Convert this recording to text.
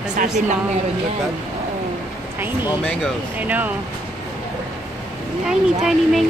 Sa atin lang meron yan. Oo. Tiny. Small mangoes. I know. Tiny, tiny mangoes.